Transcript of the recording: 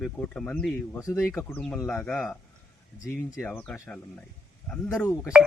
కోట్ల మంది వసుదైక కుటుంబంలాగా జీవించే అవకాశాలు ఉన్నాయి. అందరూ ఒక.